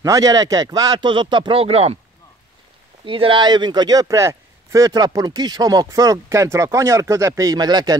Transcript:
Na gyerekek, változott a program. Ide rájövünk a gyöpre, föltrappolunk kis homok, fölkentre a kanyar közepéig, meg lekent.